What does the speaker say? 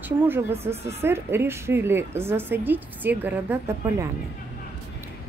Почему же в СССР решили засадить все города тополями?